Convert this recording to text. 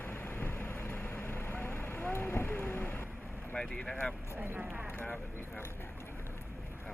สบายดีนะครับ สวัสดีค่ะ ครับสวัสดีครับ